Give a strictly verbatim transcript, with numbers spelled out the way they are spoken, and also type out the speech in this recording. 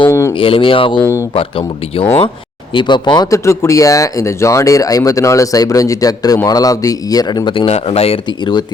எளிமையாகவும் பார்க்க முடியும். இப்போ பார்த்துட்டு இருக்கக்கூடிய இந்த ஜாண்டீர் ஐம்பத்தி நாலு சைபர் அஞ்சு tractor model of the year அப்படின்னு பார்த்தீங்கன்னா ரெண்டாயிரத்தி இருபத்தி.